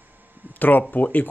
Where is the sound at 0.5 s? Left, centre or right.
Left.